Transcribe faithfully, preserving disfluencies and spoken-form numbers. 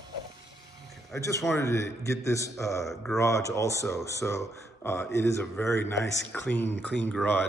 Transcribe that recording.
I just wanted to get this uh, garage also. So uh, it is a very nice, clean, clean garage.